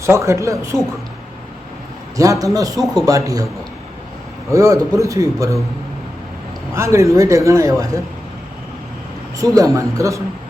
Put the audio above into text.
સખ એટલે સુખ, જ્યાં તમે સુખ બાટી શકો. હવે તો પૃથ્વી ઉપર આંગળીને વેટે ઘણા એવા છે. સુદામાન કૃષ્ણ.